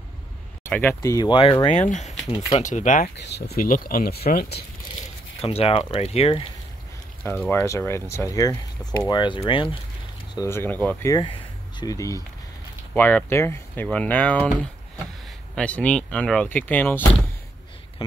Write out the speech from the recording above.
I got the wire ran from the front to the back. So if we look on the front, it comes out right here. The wires are right inside here, the four wires I ran. So those are going to go up here to the wire up there. They run down nice and neat under all the kick panels. Come